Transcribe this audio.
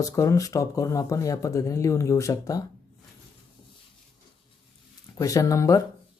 करून, स्टॉप करून आपण या पद्धतीने लिहून घेऊ शकता. Question number.